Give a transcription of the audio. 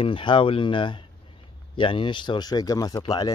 نحاول انه يعني نشتغل شوي قبل ما تطلع علينا.